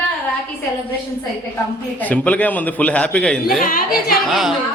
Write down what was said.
Rakhi celebrations అయితే complete. Simple గా ఏముంది, ఫుల్ హ్యాపీగా అయింది.